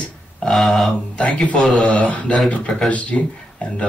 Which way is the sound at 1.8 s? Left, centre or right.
Left.